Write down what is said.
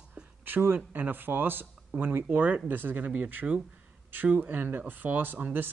True and a false. When we OR it, this is going to be a true. True and a false on this.